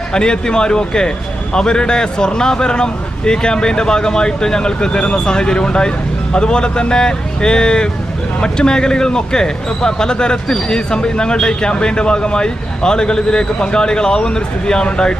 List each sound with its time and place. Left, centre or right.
0.1 s speech: left